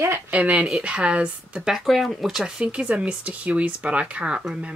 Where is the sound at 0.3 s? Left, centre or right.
Right.